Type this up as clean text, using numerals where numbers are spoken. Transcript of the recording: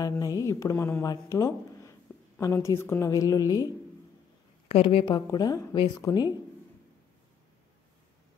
ఉన్నాయి. ఇప్పుడు మనం వాటిలో మనం తీసుకున్న వెల్లుల్లి, కరివేపాకు కూడా వేసుకుని.